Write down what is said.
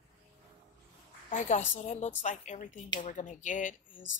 All right, guys, so that looks like everything that we're going to get is